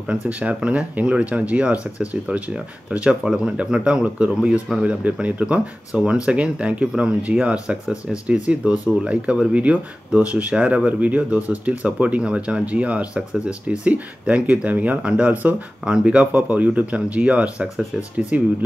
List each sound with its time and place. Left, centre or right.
0.1 s speech: right